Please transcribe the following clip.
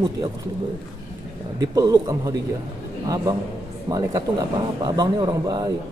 Aku dipeluk sama Khadijah. Abang, malaikat tuh nggak apa-apa, abang ini orang baik.